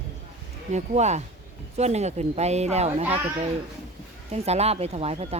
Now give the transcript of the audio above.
แม่ครัวส่วนหนึ่งก็ขึ้นไปแล้วนะคะขึ้นไป เทิงศาลาไปถวายพระตา